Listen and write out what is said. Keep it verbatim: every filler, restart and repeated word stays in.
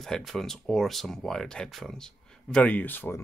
Headphones or some wired headphones. Very useful in